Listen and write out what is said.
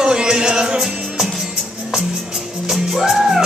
Yeah.